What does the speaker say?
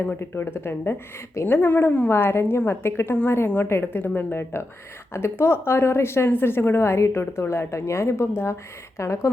അങ്ങോട്ട് ഇട്ട് കൊടുത്തിട്ടുണ്ട്. പിന്നെ നമ്മുടെ വരഞ്ഞ മത്തിക്കുട്ടന്മാരെ അങ്ങോട്ട് എടുത്തിടുന്നുണ്ട് കേട്ടോ. അതിപ്പോൾ ഓരോരോ ഇഷ്ടം അനുസരിച്ച് അങ്ങോട്ട് വാരി ഇട്ട് കൊടുത്തോളൂ കേട്ടോ. ഞാനിപ്പം ദാ കണക്കൊന്നും.